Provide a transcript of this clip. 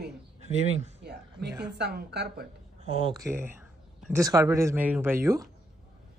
Weaving. Yeah, making some carpet. Okay. This carpet is made by you?